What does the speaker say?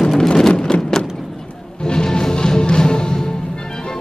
(no speech)